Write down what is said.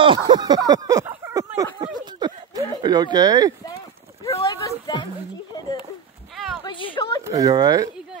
Are you okay? Her leg was bent when she hit it. Ow. But you go like Are you all right? You go.